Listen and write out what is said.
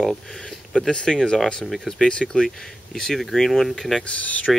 But this thing is awesome because basically you see the green one connects straight.